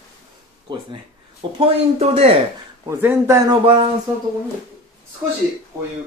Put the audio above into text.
こうですね。ポイントで、この全体のバランスのところに少しこういう。